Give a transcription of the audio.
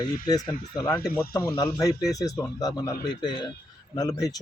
ఈ ప్లేస్ కనిపిస్తుంది. అలాంటి మొత్తం 40 ప్లేసెస్లో దాదాపు 40.